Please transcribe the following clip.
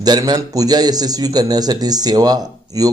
दरम्यान पूजा यशस्वी करण्यासाठी सेवा योग.